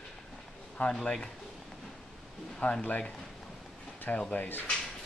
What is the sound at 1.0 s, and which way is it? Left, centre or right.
Speech, left.